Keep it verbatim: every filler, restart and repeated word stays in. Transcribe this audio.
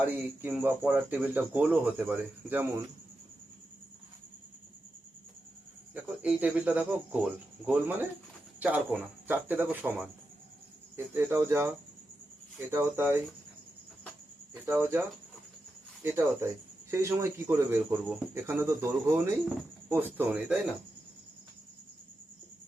বাড়ি কিংবা পড়ার টেবিলটা গোলও হতে পারে। যেমন দেখো এই টেবিলটা দেখো গোল, গোল মানে চার কোণা, চারটে দেখো সমান, এটাও যা, এটাও তাই, এটাও যা, এটাও তাই। সেই সময় কি করে বের করব? এখানে তো দৈর্ঘ্যও নেই প্রস্থও নেই, তাই না?